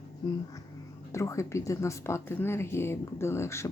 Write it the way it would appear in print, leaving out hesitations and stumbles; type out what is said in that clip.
Трохи піде на спад енергія і буде легше.